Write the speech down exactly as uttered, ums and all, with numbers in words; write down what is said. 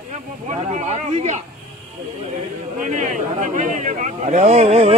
बात हुई क्या? अरे ओ, ओ, ओ।